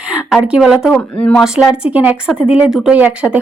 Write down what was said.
আর কি বলতো, মশলা আর চিকেন একসাথে দিলে দুটোই একসাথে।